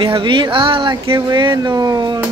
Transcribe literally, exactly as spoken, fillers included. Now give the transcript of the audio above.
De abril, ¡ala, qué bueno!